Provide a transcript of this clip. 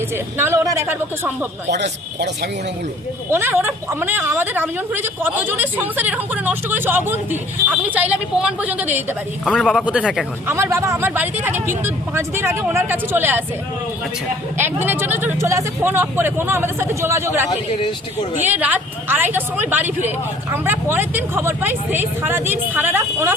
নাহলে ওনার একার পক্ষে সম্ভব নয়। কটা স্বামী ওনার বলুন? ওনার মানে আমাদের রামজীবনপুরে যে কতজনের সংসার এরকম করে নষ্ট করেছে অগুন্তি, আপনি চাইলে আমি প্রমাণ পর্যন্ত দিয়ে দিতে পারি। আপনার বাবা কোথায় থাকে এখন? আমার বাবা আমার বাড়িতেই থাকে, কিন্তু 5 দিন আগে ওনার কাছে চলে আসে। আচ্ছা। একদিনের জন্য চলে আসে, ফোন অফ করে, কোনো আমাদের সাথে যোগাযোগ রাখেনি। দিয়ে রাত 2:30টার সময় বাড়ি ফিরে আমরা পরের দিন খবর পাই, সেই সারাদিন সারা রাত ওনার।